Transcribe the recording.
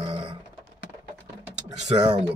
Sound with